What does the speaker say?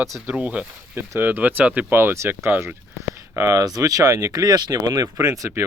22, під 20 палець, як кажуть. Звичайні клешні, вони, в принципі,